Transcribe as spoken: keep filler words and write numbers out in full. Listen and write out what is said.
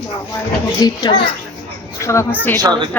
বাবা, এই দেখো ভিড়টা, সব এখন সেট হবে।